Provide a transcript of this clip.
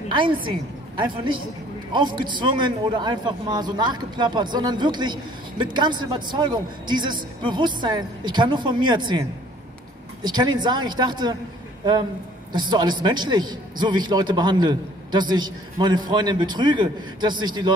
Einsehen, einfach nicht aufgezwungen oder einfach mal so nachgeplappert, sondern wirklich mit ganzer Überzeugung, dieses Bewusstsein, ich kann nur von mir erzählen. Ich kann Ihnen sagen, ich dachte, das ist doch alles menschlich, so wie ich Leute behandle, dass ich meine Freundin betrüge, dass ich die Leute